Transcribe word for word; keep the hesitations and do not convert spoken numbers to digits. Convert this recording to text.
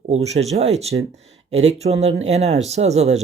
oluşacağı için elektronların enerjisi azalacak.